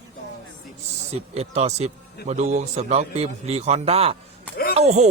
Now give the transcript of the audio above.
11-10 มาดูวงเสริมน้องปิมลีคอนด้า โอ้โห